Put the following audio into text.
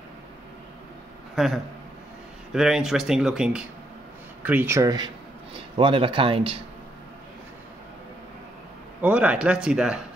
Very interesting looking creature, one of a kind. Alright, let's see the